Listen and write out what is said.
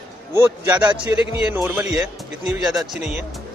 वो ज़्यादा अच्छी है, लेकिन ये नॉर्मल ही है, इतनी भी ज़्यादा अच्छी नहीं है।